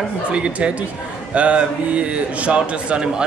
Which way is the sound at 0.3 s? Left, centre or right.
Centre.